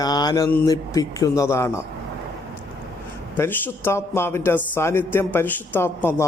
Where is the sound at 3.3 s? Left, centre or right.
Centre.